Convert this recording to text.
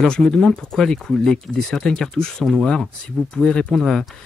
Alors je me demande pourquoi certaines cartouches sont noires. Si vous pouvez répondre à